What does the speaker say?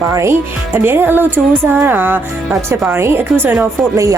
ပါတယ်။အမြဲတမ်းအလုပ်ကြိုးစားတာဖြစ်ပါတယ်။အခုဆိုရင်တော့ fourth layer။